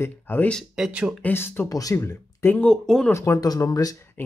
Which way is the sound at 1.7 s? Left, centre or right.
Left.